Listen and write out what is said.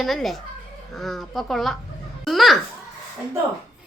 ആണല്ലേ? ആ, അപ്പൊ കൊള്ളാം. അമ്മ. എന്തോ?